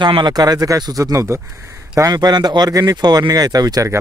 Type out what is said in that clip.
आम्हाला करायचं काय सुचत नव्हतं, तर आम्ही पहिल्यांदा ऑर्गॅनिक फवारणी घ्यायचा विचार केला.